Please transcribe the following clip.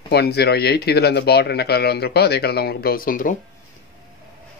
108. இதில் அந்த பார்டர் என்ன கலரில் வந்திருக்கோ அதே கலரில் உங்களுக்கு ப்ளவுஸ் வந்துடும்.